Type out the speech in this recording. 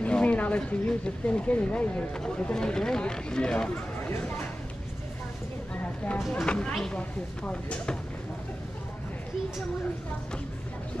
You mean I'll let you use it, then again, it ain't used. If it ain't great. Yeah. I have to ask him. He comes off his part. She's the one who sells stuff.